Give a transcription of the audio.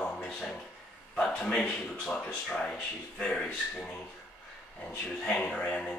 Gone missing. But to me she looks like a stray. She's very skinny and she was hanging around in